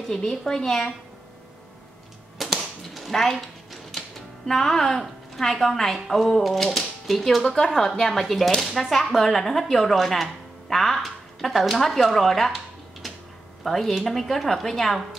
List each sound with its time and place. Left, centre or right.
0.1 s a woman's voice: centre
2.4 s typewriter: centre
3.1 s a woman's voice: centre
4.5 s a woman's voice: centre
13.7 s speech: centre